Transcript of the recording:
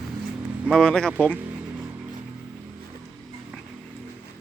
มาเบิ่งเลยครับผม